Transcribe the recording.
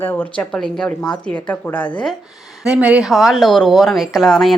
ஒரு செப்பல் இங்கே அப்படி மாற்றி வைக்கக்கூடாது. அதேமாரி ஹாலில் ஒரு ஓரம் வைக்கலாம். ஆனால்.